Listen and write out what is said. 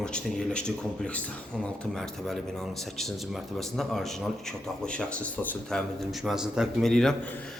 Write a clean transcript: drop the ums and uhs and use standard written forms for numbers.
Marketin yerləşdiyi kompleksdə 16 mərtəbəli binanın 8-ci mərtəbəsində orijinal 2 otaqlı şəxsi statuslu təmir edilmiş mənzil təqdim edirəm.